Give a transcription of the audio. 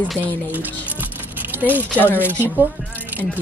Day and age. Today's generation. People? And people.